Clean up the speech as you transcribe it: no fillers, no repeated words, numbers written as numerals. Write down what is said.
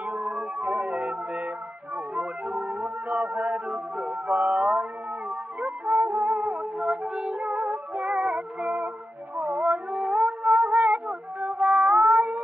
कैसे बोलूं तो है रुसवाई। चुप हूँ तो जीऊँ कैसे, बोलूं तो है रुसवाई।